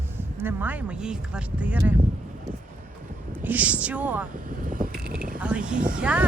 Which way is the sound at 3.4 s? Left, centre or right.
Centre.